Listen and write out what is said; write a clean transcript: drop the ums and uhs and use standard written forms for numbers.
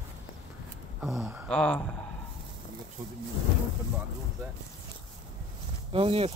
아, 이거 조짐이 별로 안 좋은데. 형님.